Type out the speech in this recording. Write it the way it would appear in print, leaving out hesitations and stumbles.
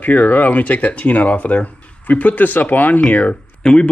Here, let me take that T-nut off of there. If we put this up on here, and we